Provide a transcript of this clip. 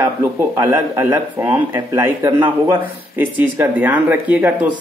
आप लोग को अलग अलग फॉर्म अप्लाई करना होगा, इस चीज का ध्यान रखिएगा। तो